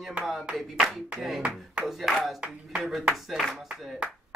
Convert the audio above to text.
Your mind, baby, peep game. Close your eyes, do you hear it the same? I said.